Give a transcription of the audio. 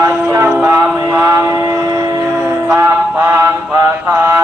ยกัมมัง กัมมังปะทา